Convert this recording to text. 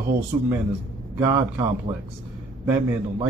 Whole Superman is God complex. Batman don't like.